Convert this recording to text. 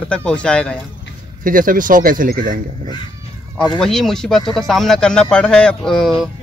तक पहुंचाया गया। फिर जैसे अभी 100 कैसे लेके जाएंगे आप लोग? अब वही मुसीबतों का सामना करना पड़ रहा है। अब।